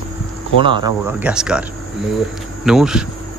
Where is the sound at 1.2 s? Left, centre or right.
Centre.